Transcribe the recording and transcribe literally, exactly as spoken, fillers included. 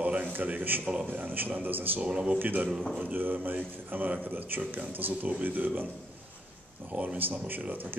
A rankelés alapján is rendezni, szóval abból kiderül, hogy melyik emelkedett, csökkent az utóbbi időben, a harminc napos, illetve.